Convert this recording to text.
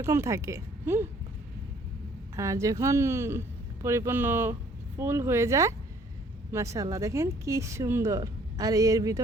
এরকম থাকে। আর যখন পরিপূর্ণ ফুল হয়ে যায়, মাশাআল্লাহ দেখেন কি সুন্দর। আর এর ভিতর।